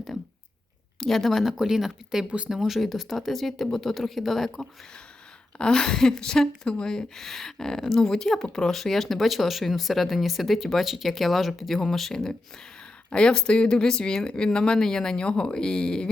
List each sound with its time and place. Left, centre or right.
0.9 s speech: centre
1.5 s speech: centre
5.5 s speech: centre
11.8 s speech: centre
13.1 s speech: left